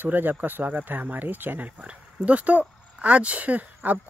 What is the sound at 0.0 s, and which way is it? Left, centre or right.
Speech, right.